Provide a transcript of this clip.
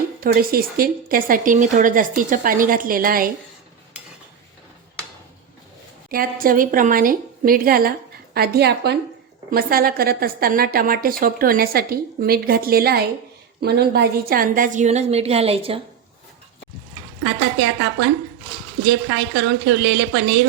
थोडे शिजतील त्यासाठी मी थोडं जास्तीचं पाणी घातलेलं आहे. त्यात चवीप्रमाणे मीठ घाला. आधी आपण मसाला करत असताना टमाटे सॉफ्ट होण्यासाठी मीठ घातलेलं आहे, म्हणून भाजीचा अंदाज घेऊनच मीठ घालायचं. आता त्यात आपण जे फ्राय करून ठेवलेले पनीर.